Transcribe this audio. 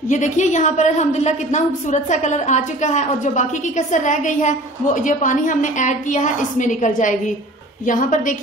ये देखिए यहाँ पर अल्हम्दुलिल्लाह कितना खूबसूरत सा कलर आ चुका है और जो बाकी की कसर रह गई है वो ये पानी हमने ऐड किया है इसमें निकल जाएगी। यहाँ पर देखिए।